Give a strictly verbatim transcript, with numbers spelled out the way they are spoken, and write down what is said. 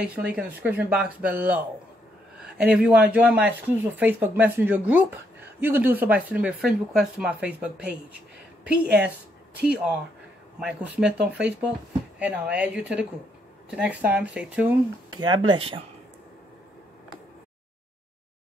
Link in the description box below. And if you want to join my exclusive Facebook Messenger group, you can do so by sending me a friend request to my Facebook page, P S T R Michael Smith on Facebook, and I'll add you to the group. Till next time, stay tuned. God bless you.